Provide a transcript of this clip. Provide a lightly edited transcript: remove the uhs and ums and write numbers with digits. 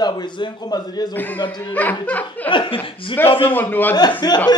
Zaabwe ez'enkoma ziri ez'okugatirira emiti. Nesimu.